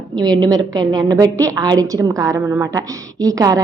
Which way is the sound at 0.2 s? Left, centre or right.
Centre.